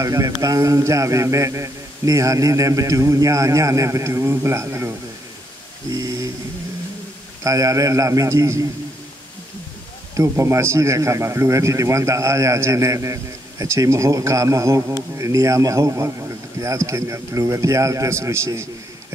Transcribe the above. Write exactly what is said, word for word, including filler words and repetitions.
ပေမဲ့ ပန်းကြပေမဲ့ နေ့ဟာနေ့နဲ့မတူ ညညနဲ့မတူဘူး ဟုတ်လား။ ဒီလို ဒီတာယာတဲ့လမင်းကြီးတို့ပေါ်မှာရှိတဲ့အခါမှာ ဘယ်လိုပဲဖြစ်ဖြစ် ဝမ်းသာအားရခြင်းနဲ့ အချိန်မဟုတ် အခါမဟုတ် နေရာမဟုတ်ပါဘူး။ ဘုရားသခင် ဘယ်လိုပဲဘုရားအတွက်ဆိုလို့ရှိရင်။